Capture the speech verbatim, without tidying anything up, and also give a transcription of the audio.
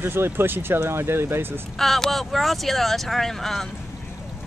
Just really push each other on a daily basis. Uh, well, we're all together all the time. Um,